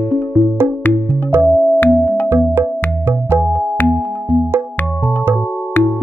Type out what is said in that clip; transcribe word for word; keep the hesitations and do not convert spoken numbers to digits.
(no speech)